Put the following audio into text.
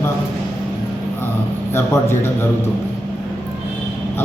ఏర్పాటు చేయడం జరుగుతుంది.